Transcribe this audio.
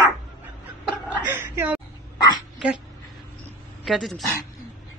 Ya gel. Gel dedim sana.